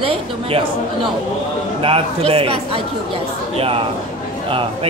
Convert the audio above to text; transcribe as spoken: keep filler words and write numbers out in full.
Today, the Yes. No. Not today. Just fast I Q, yes. Yeah. Uh,